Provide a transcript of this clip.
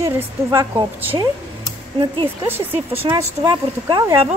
Чрез това копче натискаш и сипваш. Значи това е портокал, ябълка.